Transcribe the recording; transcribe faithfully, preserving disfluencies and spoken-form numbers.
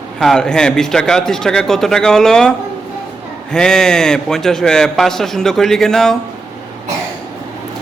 হ্যাঁ হ্যাঁ বিশ টাকা, ত্রিশ টাকা, কত টাকা হলো? হ্যাঁ, পঞ্চাশ। পাঁচটা সুন্দর করে লিখে নাও।